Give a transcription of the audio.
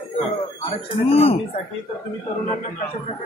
आरक्षणाच्या मागणीसाठी तर तुम्ही तरुणांना कशा प्रकारे?